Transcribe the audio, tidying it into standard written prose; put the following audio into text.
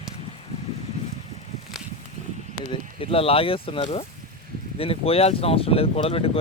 ఇది ఇట్లా లాగేస్తున్నారు. దీన్ని కోయాల్సిన అవసరం లేదు, కొడలు పెట్టి.